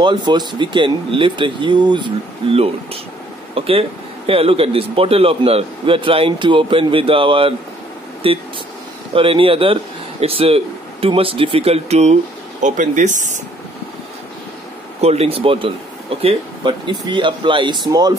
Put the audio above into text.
Small force we can lift a huge load. Okay, here look at this bottle opener. We are trying to open with our teeth or any other. It's too much difficult to open this cold drinks bottle. Okay, but if we apply small